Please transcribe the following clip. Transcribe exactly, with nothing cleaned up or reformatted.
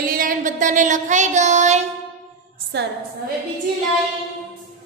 પહેલી લાઈન બધાને લખાઈ ગઈ? સરસ. હવે બીજી લાઈન.